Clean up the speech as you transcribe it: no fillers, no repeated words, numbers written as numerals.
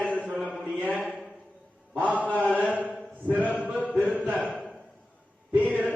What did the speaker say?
என்று சொல்லக்கூடிய வாக்காளர் சிறப்பு திருத்த தீவிர.